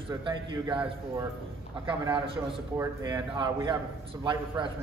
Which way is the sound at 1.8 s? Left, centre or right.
Centre.